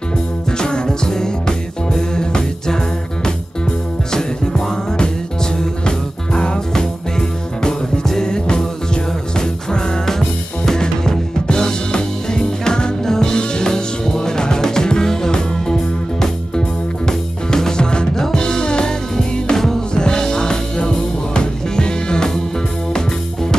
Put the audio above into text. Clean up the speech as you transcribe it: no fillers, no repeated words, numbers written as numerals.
For trying to take me for every dime. Said he wanted to look out for me. What he did was just a crime. And he doesn't think I know just what I do know. 'Cause I know that he knows that I know what he knows.